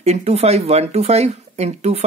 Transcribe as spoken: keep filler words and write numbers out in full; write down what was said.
into five one two five into.